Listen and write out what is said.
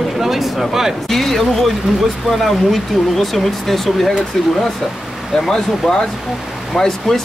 Lá em cima. Vai. E eu não vou explanar muito, não vou ser muito extenso sobre regra de segurança, é mais o básico, mas com esse